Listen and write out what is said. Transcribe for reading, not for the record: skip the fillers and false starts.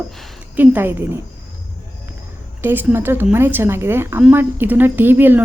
ತಿಂತಾಯಿದ್ದೀನಿ. Taste ಮಾತ್ರ ತುಂಬಾ ಚೆನ್ನಾಗಿದೆ. ಅಮ್ಮ ಇದನ್ನು ಟಿವಿಯಲ್ಲಿ.